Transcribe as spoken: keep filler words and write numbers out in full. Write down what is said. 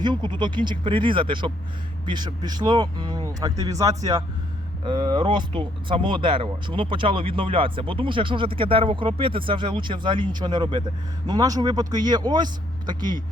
Гілку тут кінчик перерізати, щоб піш- пішло м, активізація е, росту самого дерева, щоб воно почало відновлятися. Бо тому що якщо вже таке дерево кропити, це вже лучше взагалі нічого не робити. Ну, в нашому випадку є ось такий.